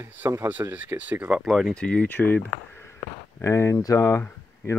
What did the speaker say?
Sometimes I just get sick of uploading to YouTube, and